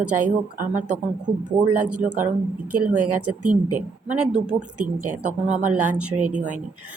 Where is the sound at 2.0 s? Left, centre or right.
Right.